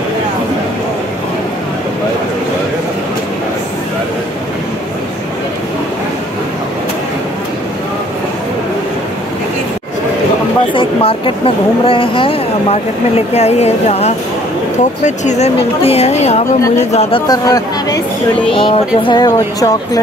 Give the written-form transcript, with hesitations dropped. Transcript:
हम बस एक मार्केट में घूम रहे हैं, मार्केट में लेके आई है जहाँ थोक में चीज़ें मिलती हैं। यहाँ पे मुझे ज़्यादातर जो है वो चॉकलेट।